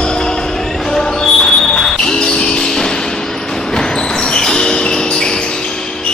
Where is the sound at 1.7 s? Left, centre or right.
Centre.